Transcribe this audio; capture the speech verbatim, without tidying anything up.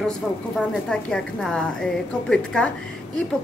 Rozwałkowane tak jak na kopytka i po